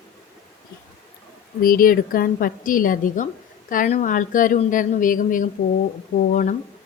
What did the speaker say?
Video എടുക്കാൻ പറ്റിയില്ല അധികം, കാരണം ആൾക്കാരും ഉണ്ടായിരുന്നു. വേഗം വേഗം പോകണം.